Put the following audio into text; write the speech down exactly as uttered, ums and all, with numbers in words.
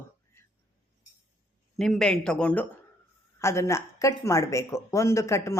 ನಿಂಬೆಹಣ್ಣು ತೊಗೊಂಡು ಅದನ್ನು ಕಟ್ ಮಾಡಬೇಕು. ಒಂದು ಕಟ್.